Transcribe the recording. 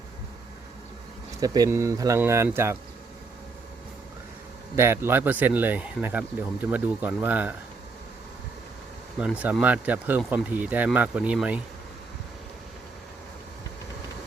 จะเป็นพลังงานจาก แดด 100%เลยนะครับ เดี๋ยวผมจะมาดูก่อนว่า มันสามารถจะเพิ่มความถี่ได้มากกว่านี้ไหม